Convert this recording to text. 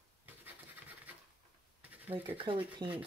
Like acrylic paint.